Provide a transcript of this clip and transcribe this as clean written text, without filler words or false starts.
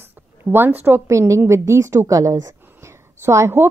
One stroke painting with these two colors. So I hope